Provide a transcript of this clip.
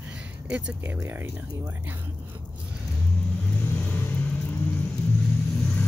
It's okay, we already know who you are.